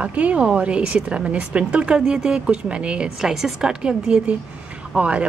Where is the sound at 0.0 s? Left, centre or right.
Right.